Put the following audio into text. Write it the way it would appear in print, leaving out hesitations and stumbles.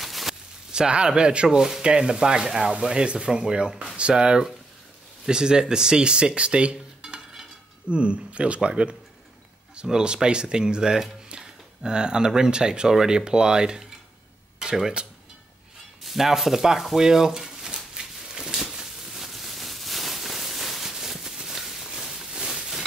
So I had a bit of trouble getting the bag out, but here's the front wheel. So this is it, the C60. Feels quite good. Some little spacer things there. And the rim tape's already applied to it. Now for the back wheel.